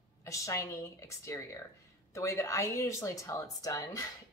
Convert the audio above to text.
a shiny exterior. The way that I usually tell it's done